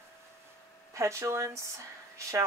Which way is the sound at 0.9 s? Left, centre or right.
Right.